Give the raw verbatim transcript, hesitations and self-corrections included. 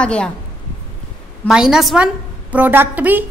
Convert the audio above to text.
गया? Minus one, product भी।